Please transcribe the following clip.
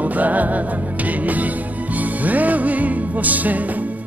Saudade. Eu e você.